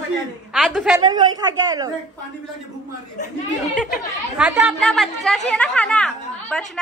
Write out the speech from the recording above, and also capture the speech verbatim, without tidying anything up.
आज दोपहर में भी वही खा के आए लोग। पानी मिला के भूख मार रही है। हाँ, तो अपना बचना चाहिए ना खाना, बचना।